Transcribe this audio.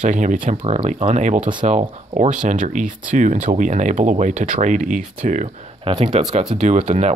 Staking, you'll be temporarily unable to sell or send your ETH2 until we enable a way to trade ETH2. And I think that's got to do with the